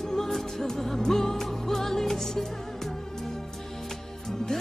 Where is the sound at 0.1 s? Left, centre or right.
Centre.